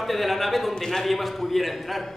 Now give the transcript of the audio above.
De la nave donde nadie más pudiera entrar.